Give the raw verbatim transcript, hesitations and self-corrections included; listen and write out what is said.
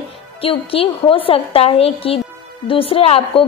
क्योंकि हो सकता है कि दूसरे आपको।